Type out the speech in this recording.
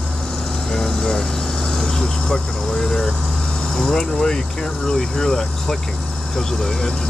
And it's just clicking away there. When we're underway, you can't really hear that clicking because of the engine.